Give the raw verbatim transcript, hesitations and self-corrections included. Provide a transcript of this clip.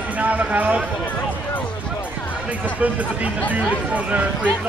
Finale gehaald. Flink wat punten verdiend natuurlijk voor, uh, voor je.